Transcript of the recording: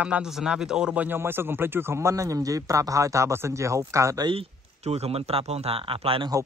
តាមដានទស្សនាវីដេអូរបស់ខ្ញុំហើយសូមកុំភ្លេចជួយ comment ណាខ្ញុំនិយាយប្រាប់ហើយថាបើសិនជាហូបកើតអីជួយ comment ប្រាប់ផងថាអាផ្លែហ្នឹងហូប។